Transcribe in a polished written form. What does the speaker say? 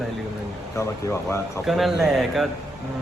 อะไรลืมเลยเนี่ย ก็เมื่อกี้บอกว่าขอบคุณ ก็นั่นแหละก็